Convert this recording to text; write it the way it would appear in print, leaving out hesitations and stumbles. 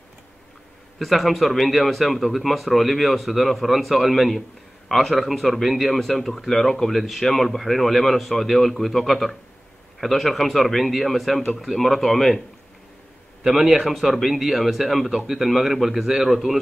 9:45 دقيقة مساء بتوقيت مصر وليبيا والسودان وفرنسا وألمانيا. 10:45 دقيقة مساء بتوقيت العراق وبلاد الشام والبحرين واليمن والسعودية والكويت وقطر. 11:45 دقيقة مساء بتوقيت الإمارات وعمان. 8:45 دقيقة مساء بتوقيت المغرب والجزائر وتونس.